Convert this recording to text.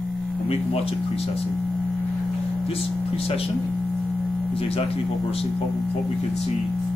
And we can watch it precessing. This precession is exactly what we can see.